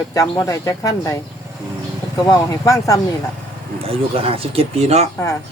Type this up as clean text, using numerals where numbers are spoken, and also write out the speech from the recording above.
จำบ่ได้จักคันใด เพิ่นก็เว้าให้ฟังซ้ำนี่ล่ะ อายุก็57 ปีเนาะ ค่ะ